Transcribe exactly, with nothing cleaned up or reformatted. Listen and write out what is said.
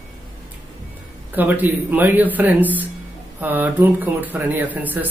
కాబట్టి my dear friends, don't come out for any offences.